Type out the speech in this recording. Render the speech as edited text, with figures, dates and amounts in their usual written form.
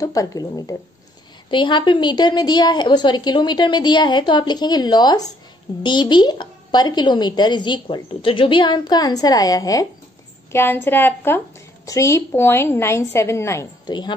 तो पर किलोमीटर। तो यहाँ पे मीटर में दिया है, वो सॉरी किलोमीटर में दिया है, तो आप लिखेंगे loss dB per kilometre is equal to, तो जो भी आपका आंसर आया है, क्या आंसर आया आपका 3.979, तो यहाँ।